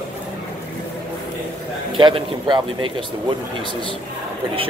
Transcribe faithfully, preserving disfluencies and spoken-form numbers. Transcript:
Kevin can probably make us the wooden pieces, I'm pretty sure.